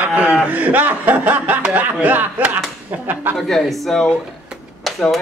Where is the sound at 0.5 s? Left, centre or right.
Right.